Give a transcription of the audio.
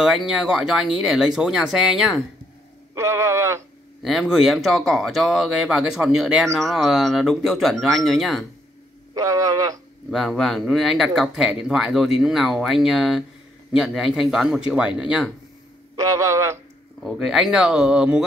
Anh gọi cho anh ý để lấy số nhà xe nhá. Vâng. Em gửi em cho cỏ cho cái vào cái sọt nhựa đen nó là đúng tiêu chuẩn cho anh rồi nhá. Vâng. Vâng, anh đặt cọc thẻ điện thoại rồi thì lúc nào anh nhận thì anh thanh toán 1,7 triệu nữa nhá. Vâng. Ok, anh ở Mù.